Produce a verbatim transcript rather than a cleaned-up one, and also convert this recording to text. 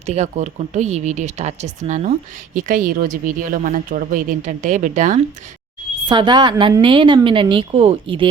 కోరుకుంటూ ఈ video start చేస్తున్నాను. ఇక ఈరోజు వీడియోలో మనం చూడబోయేది ఏంటంటే, బిడ్డ, సదా నన్నే నమ్మిన నీకు ఇదే.